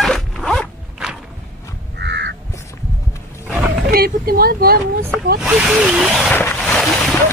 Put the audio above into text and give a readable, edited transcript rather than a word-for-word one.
मेरे पुत्ती मोर मुझसे बहुत खुशी।